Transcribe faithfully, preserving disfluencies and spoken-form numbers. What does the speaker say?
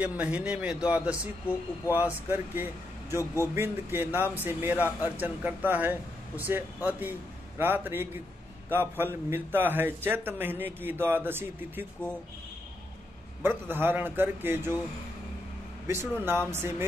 महीने में द्वादशी को उपवास करके जो गोविंद के नाम से मेरा अर्चन करता है उसे अतिरात्र यज्ञ का फल मिलता है। चैत्र महीने की द्वादशी तिथि को व्रत धारण करके जो विष्णु नाम से।